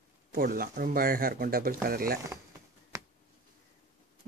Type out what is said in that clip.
போடலாம். ரொம்ப அழகாக இருக்கும் டபுள் கலரில்.